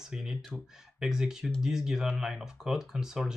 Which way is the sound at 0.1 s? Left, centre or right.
Centre.